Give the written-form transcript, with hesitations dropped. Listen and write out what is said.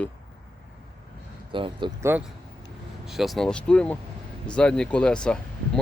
Так. Зараз налаштуємо. Задні колеса.